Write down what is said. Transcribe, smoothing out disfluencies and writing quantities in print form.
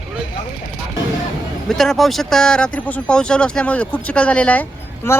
मित्रांनो, पाहू शकता, रात्रीपासून पाऊस चालू असल्यामुळे खूप चिखल झालेला आहे. तुम्हाला.